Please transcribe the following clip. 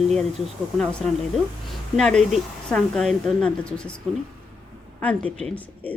అది చూసుకోకుండా అవసరం లేదు. నాడు ఇది సంక ఎంత ఉందో అంత చూసేసుకుని అంతే ఫ్రెండ్స్.